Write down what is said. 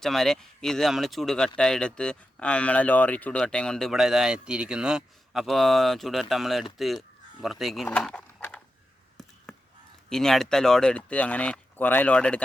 അച്ഛന്മാരെ, ഇത് നമ്മൾ ചുടുകട്ട എടുത്ത് നമ്മളെ ലോറി ചുടുകട്ടയും കൊണ്ട് ഇവിടെ ഇതാ എത്തിയിരിക്കുന്നു. അപ്പോൾ ചുടുകട്ട നമ്മൾ എടുത്ത് പുറത്തേക്ക് ഇനി അടുത്ത ലോഡ് എടുത്ത് അങ്ങനെ കുറേ ലോഡ് എടുക്കാൻ.